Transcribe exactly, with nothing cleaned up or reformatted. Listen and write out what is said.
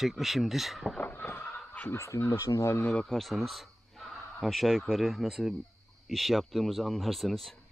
Çekmişimdir. Şu üstümün başımın haline bakarsanız aşağı yukarı nasıl iş yaptığımızı anlarsınız.